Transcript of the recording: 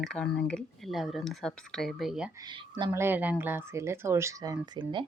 കാണണമെങ്കിൽ എല്ലാവരും ഒന്ന് സബ്സ്ക്രൈബ് ചെയ്യുക. നമ്മൾ ഏഴാം ക്ലാസ്സിലെ സോഷ്യൽ സയൻസിന്റെ.